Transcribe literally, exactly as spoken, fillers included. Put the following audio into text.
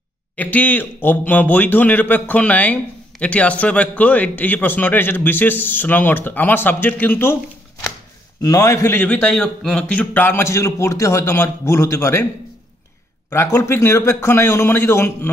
একটি বৈধ নিরপেক্ষ ন্যায় একটি আশ্রয় বাক্য, এই যে প্রশ্নটা, এটা বিশেষ নং অর্থ। আমার সাবজেক্ট কিন্তু নয় ফিলোজফি, তাই কিছু টার্ম আছে যেগুলো পড়তে হয়তো আমার ভুল হতে পারে। প্রাকল্পিক নিরপেক্ষ ন্যায় অনুমানে যদি।